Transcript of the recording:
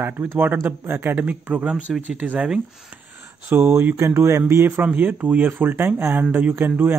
Start with what are the academic programs which it is having. So you can do MBA from here, 2-year full time, and you can do